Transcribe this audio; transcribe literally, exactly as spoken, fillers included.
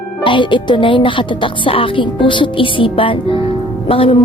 Dahil ito na'y nakatatak sa aking puso't isipan, mga.